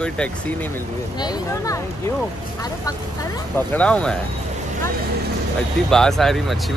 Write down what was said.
कोई टैक्सी नहीं मिल रही है। नहीं, नहीं, नहीं, क्यों? अरे पकड़ा हूँ मैं। इतनी बास आ रही मच्छी।